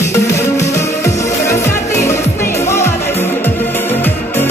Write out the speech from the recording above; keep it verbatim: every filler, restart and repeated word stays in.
Красоты, весны, молодости.